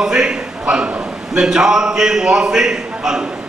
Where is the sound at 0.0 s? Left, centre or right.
Centre.